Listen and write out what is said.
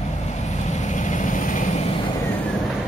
(no speech)